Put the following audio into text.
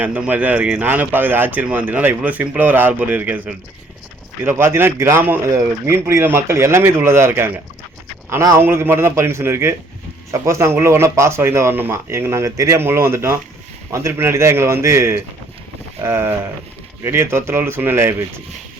அந்த மாதிரி தான் இருக்குது. நானும் பார்க்குறது ஆச்சரியமாக இருந்ததுனால இவ்வளோ சிம்பிளாக ஒரு ஹார்பர் இருக்கேன்னு சொல்லிட்டு. இதில் பார்த்தீங்கன்னா கிராமம், மீன் பிடிக்கிற மக்கள் எல்லாமே இது உள்ளதாக இருக்காங்க. ஆனால் அவங்களுக்கு மட்டும்தான் பர்மிஷன் இருக்குது. சப்போஸ் நாங்கள் உள்ளே வரணும் பாஸ் வாங்கி தான் வரணுமா? நாங்கள் தெரியாமல் உள்ளே வந்துட்டோம். வந்துட்டு பின்னாடி தான் எங்களை வந்து வெளியே தொத்துற சூழ்நிலை ஆகி போயிடுச்சு.